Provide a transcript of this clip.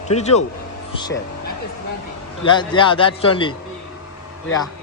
22. Shit. Yeah, that's 20. Yeah.